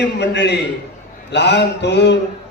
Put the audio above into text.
मंडळी, लहान थोर.